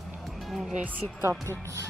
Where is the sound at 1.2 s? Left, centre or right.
Right.